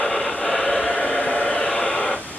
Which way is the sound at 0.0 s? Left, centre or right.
Centre.